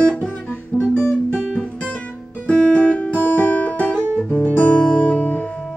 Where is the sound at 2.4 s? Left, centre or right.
Left.